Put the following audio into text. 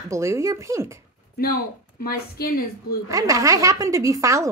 Blue, you're pink. No, my skin is blue. I happen to be following.